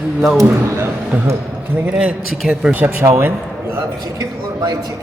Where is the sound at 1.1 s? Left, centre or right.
Right.